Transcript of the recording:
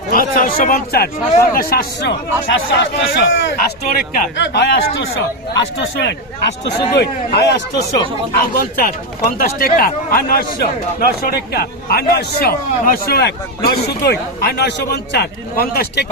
650, 50, 700, 700, 800, 800 টাকা, হয় 800, 801, 802, হয় 800, আর 50, 50 টাকা, আর 900, 900 টাকা, আর 900, 901, 902, আর 950, 50 টাকা।